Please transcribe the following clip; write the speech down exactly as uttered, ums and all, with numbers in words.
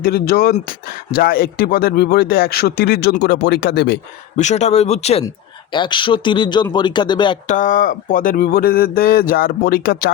জন, যা একটি পদের বিপরীতে একশো তিরিশ জন করে পরীক্ষা দেবে। বিষয়টা বুঝছেন? একশো তিরিশ জন পরীক্ষা দেবে একটা পদের বিপরীতে, যার পরীক্ষা চার।